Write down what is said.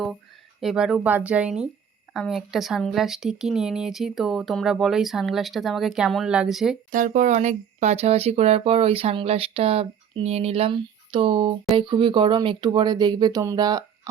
তো এবারও বাদ যায়নি, আমি একটা সানগ্লাস ঠিকই নিয়ে নিয়েছি। তো তোমরা বলো এই সানগ্লাসটাতে আমাকে কেমন লাগছে। তারপর অনেক বাছাবাছি করার পর ওই সানগ্লাসটা নিয়ে নিলাম। তো তাই খুবই গরম, একটু পরে দেখবে তোমরা।